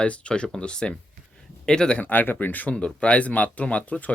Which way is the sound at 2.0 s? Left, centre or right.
Left.